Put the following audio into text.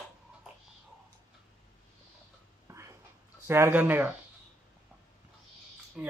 Share करने का।